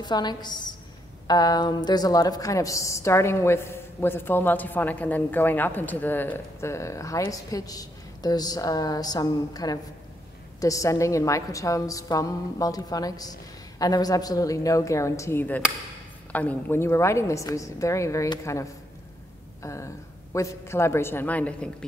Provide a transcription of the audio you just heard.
Multiphonics. There's a lot of kind of starting with a full multiphonic and then going up into the highest pitch. There's some kind of descending in microtones from multiphonics, and there was absolutely no guarantee that, I mean, when you were writing this, it was very, very kind of with collaboration in mind, I think.